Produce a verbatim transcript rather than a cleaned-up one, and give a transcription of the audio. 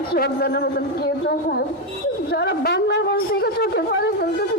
সন্তানের মতন কে তো হোক, সারা বাংলার মানুষ থেকে চোখে পানি ফেলতেছে।